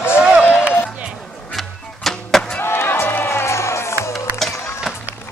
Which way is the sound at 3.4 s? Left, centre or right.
Left.